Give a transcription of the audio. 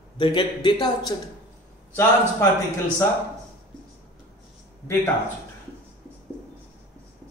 They get detached. Charge particles are detached.